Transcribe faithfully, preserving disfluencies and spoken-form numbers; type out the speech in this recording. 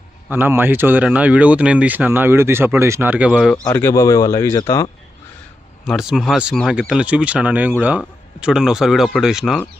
అన్న మహి చౌదరి అన్న, వీడియో కూడా నేను తీసిన అన్న, వీడియో తీసి అప్లోడ్ చేసిన. ఆర్కే బాబాయ్ ఆర్కే బాబాయ్ వాళ్ళ ఈ జత నరసింహ సింహ గిత్తల్ని చూపించిన అన్న నేను కూడా. చూడండి ఒకసారి, వీడియో అప్లోడ్ చేసిన.